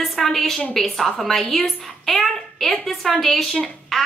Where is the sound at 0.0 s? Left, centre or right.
Centre.